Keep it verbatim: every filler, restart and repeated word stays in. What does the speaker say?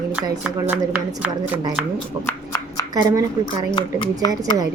ഇനി കഴിച്ചാൽ കൊള്ളാമെന്നൊരു മനസ്സ് പറഞ്ഞിട്ടുണ്ടായിരുന്നു. അപ്പം കരമന ഫുൾ കറങ്ങിയിട്ട് വിചാരിച്ച കാര്യം.